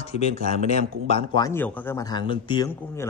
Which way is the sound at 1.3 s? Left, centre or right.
Centre.